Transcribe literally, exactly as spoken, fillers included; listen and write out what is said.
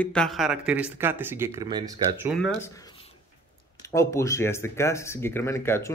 Τα χαρακτηριστικά της συγκεκριμένης κατσούνας, όπου ουσιαστικά στη συγκεκριμένη κατσούνα